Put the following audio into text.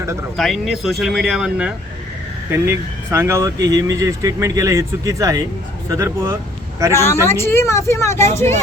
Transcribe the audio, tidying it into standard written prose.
ताईंनी सोशल मीडियामधनं त्यांनी सांगावं की हे मी जे स्टेटमेंट केलं हे चुकीचं आहे. सदर कार्यक्रम त्यांनी रामाची माफी मागायची.